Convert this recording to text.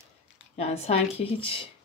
Yani sanki hiç.